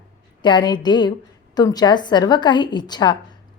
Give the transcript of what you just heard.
त्याने देव तुमच्या सर्व काही इच्छा.